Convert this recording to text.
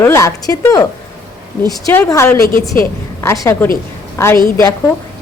লাগছে তো? নিশ্চয় ভালো লেগেছে আশা করি। আর এই দেখো।